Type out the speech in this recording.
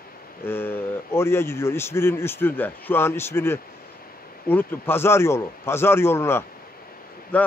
Oraya gidiyor. İsminin üstünde. Şu an ismini unuttum. Pazar yolu. Pazar yoluna da.